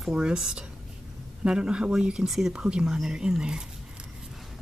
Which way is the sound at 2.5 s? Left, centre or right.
Right.